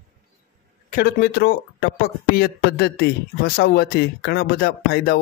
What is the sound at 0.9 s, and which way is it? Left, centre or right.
Speech, left.